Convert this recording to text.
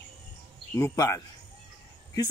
Nous parle.